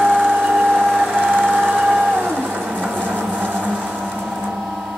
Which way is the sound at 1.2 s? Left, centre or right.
Right.